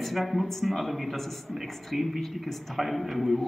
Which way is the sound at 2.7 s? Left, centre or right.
Centre.